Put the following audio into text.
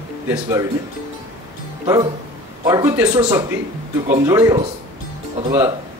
देशभरि नै। तर अर्को तेस्रो शक्ति त्यो कमजोरै होस् अथवा।